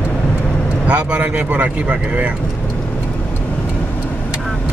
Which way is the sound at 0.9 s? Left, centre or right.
Centre.